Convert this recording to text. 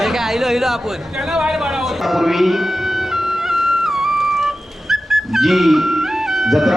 काय आयलो आयलो आपण. पूर्वी जी जत्रा.